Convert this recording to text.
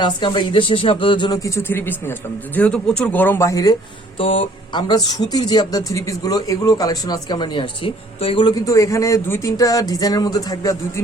আজকে আমরা ঈদের শেষে আপনাদের জন্য কিছু থ্রি পিস নিয়ে আসলাম। যেহেতু প্রচুর গরম বাহিরে, তো আমরা সুতির যে আপনার থ্রি পিসগুলো, এগুলো কালেকশন আজকে আমরা নিয়ে আসছি। তো এগুলো কিন্তু এখানে দুই তিনটা ডিজাইনের মধ্যে থাকবে আর দুই তিন।